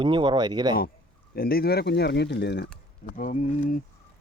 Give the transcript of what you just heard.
കുഞ്ഞ് കുറവായിരിക്കും അല്ലേ? ആ, എന്റെ ഇതുവരെ കുഞ്ഞ് ഇറങ്ങിയിട്ടില്ല ഇതിന്. ഇപ്പം.